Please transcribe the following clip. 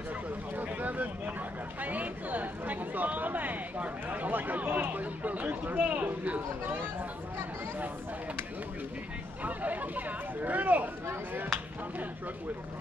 Hi, Angela. Pack a small bag. I like how you just play the program. Middle. Truck with.